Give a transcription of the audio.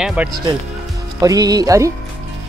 है, but still. और ये अरे।